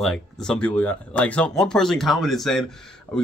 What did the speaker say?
Like some people got, like one person commented saying, are we